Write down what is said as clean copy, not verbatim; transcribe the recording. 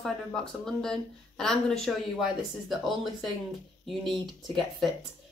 Founder of Moxham London, and I'm going to show you why this is the only thing you need to get fit.